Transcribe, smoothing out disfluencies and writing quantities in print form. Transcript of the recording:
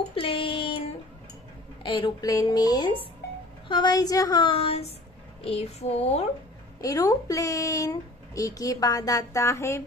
Aeroplane. Aeroplane means हवाई जहाज। A for aeroplane. ए के बाद आता है।